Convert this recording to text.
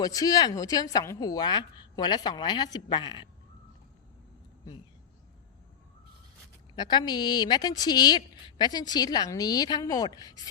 หัวเชื่อม หัวเชื่อม2หัว หัวละ250 บาท แล้วก็มี metal sheet metal sheet หลังนี้ทั้งหมด